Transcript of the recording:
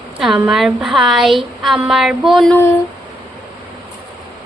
আমার ভাই, আমার বনু।